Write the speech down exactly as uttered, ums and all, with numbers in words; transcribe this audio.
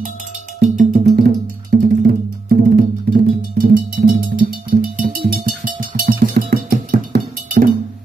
(no speech)